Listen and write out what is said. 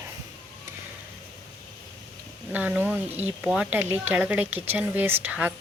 ನಾನು ಈ ಪಾಟಲ್ಲಿ ಕೆಳಗಡೆ ಕಿಚನ್ ವೇಸ್ಟ್.